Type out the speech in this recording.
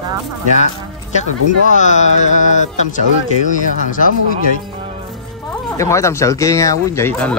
Dạ, chắc là cũng có tâm sự chuyện hàng xóm quý anh chị. Chứ không phải tâm sự kia nha quý anh chị.